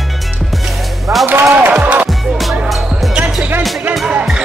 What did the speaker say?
Brawo! Gęce, gęce, gęce!